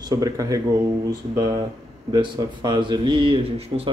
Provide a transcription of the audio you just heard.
Sobrecarregou o uso dessa fase ali, a gente não sabe.